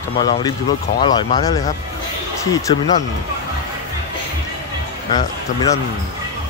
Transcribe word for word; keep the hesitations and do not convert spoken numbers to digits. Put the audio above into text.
จะมาลองลิ้มชิมรสของอร่อยมาได้เลยครับ ที่เทอร์มินอล นะเทอร์มินอล